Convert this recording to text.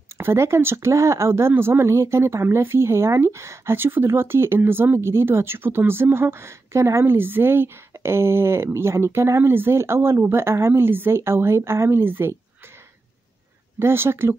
فده كان شكلها، أو ده النظام اللي هي كانت عاملاه فيها يعني. هتشوفوا دلوقتي النظام الجديد وهتشوفوا تنظيمها كان عامل إزاي، يعني كان عامل إزاي الأول وبقى عامل إزاي أو هيبقى عامل إزاي. ده شكله.